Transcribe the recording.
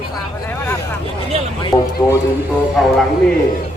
โตดึงโตเข่าหลังนี่